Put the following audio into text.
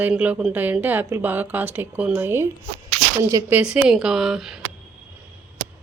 ఇంట్లోకి ఉంటాయంటే యాపిల్ బాగా కాస్ట్ ఎక్కువ ఉన్నాయి అని చెప్పేసి ఇంకా.